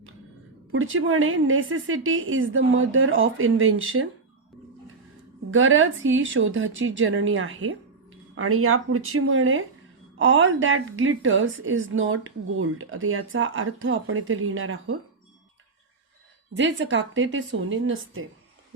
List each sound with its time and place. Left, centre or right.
0.7 s a woman's voice: right
5.5 s a woman's voice: right
16.6 s a woman's voice: right